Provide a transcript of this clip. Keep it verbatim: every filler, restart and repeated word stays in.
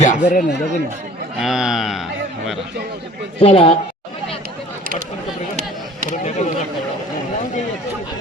हा, बरं. चला.